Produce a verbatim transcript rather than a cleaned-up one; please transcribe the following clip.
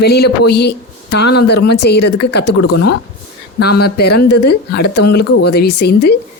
வெளியில் போய் தானம் தர்மம் செய்கிறதுக்கு கற்றுக் கொடுக்கணும். நாம் பிறந்தது அடுத்தவங்களுக்கு உதவி செய்து.